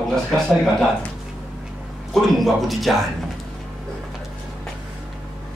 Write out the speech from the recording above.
Kasali katatu. Kodi Mulungu akuti chani?